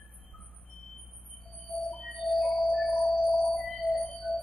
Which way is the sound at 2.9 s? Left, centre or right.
Left.